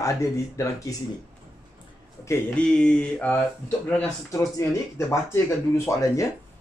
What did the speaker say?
Ada di dalam kes ini. Okey, jadi untuk penerangan seterusnya ni kita bacakan dulu soalannya.